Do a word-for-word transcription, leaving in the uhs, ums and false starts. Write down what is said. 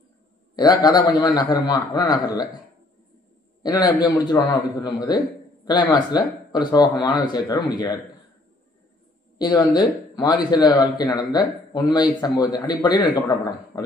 ஏதாவது கதை கொஞ்சமாக நகருமா அப்படின்னா நகரல. என்னடா எப்படியோ முடிச்சிருவானோ அப்படின்னு சொல்லும்போது கிளைமாக்ஸில் ஒரு சோகமான விஷயத்தோடு முடிக்கிறார். இது வந்து மாரி செல்வ வாழ்க்கை நடந்த உண்மை சம்பவத்தின் அடிப்படையில் எடுக்கப்பட்ட படம்.